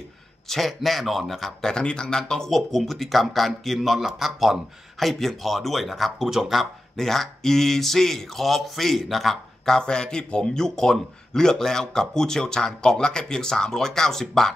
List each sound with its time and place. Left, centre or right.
0.5 s a man's voice: centre
1.6 s speech: centre
2.5 s a man's voice: centre
7.0 s speech: centre
9.8 s speech: centre